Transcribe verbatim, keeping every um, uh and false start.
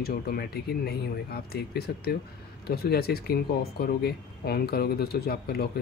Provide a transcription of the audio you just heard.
Automatic ही नहीं होएगा। आप देख भी सकते हो दोस्तों, जैसे स्क्रीन को ऑफ करोगे ऑन करोगे दोस्तों, जो आपका लॉक।